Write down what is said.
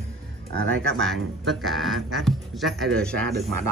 Ở đây các bạn, tất cả các jack RCA được mã.